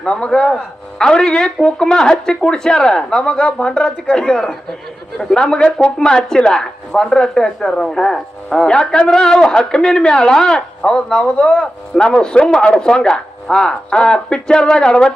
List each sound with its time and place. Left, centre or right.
0.0 s speech: left